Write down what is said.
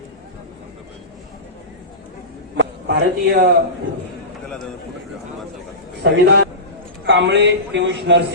भारतीय संविधान. कांबळे पियुष नरसिंह.